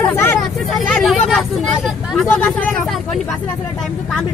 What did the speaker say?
ఇంకో బస్సు కొన్ని బస్సులు అసలు టైంకి.